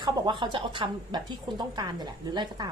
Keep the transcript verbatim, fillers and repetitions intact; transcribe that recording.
เขาบอกว่าเขาจะเอาทำแบบที่คุณต้องการเนี่ยแหละหรืออะไรก็ตาม